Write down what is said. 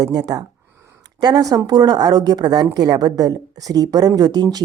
कृतज्ञता. त्यांना संपूर्ण आरोग्य प्रदान केल्याबद्दल श्री परमज्योतींची.